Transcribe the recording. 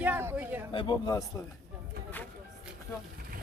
Хай Бог благословить.